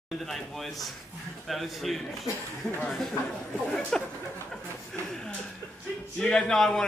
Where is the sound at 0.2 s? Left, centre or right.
Centre.